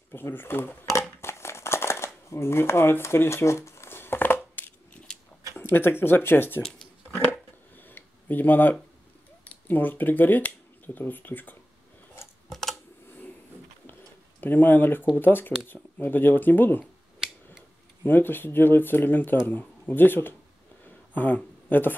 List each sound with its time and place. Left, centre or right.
0.1 s speech: left
1.2 s a sound: left
2.2 s shuffling cards: left
5.5 s speech: left
7.7 s a sound: left
9.4 s speech: left
12.4 s typing: centre
14.4 s speech: left
18.0 s speech: left
20.8 s a sound: left
21.6 s speech: left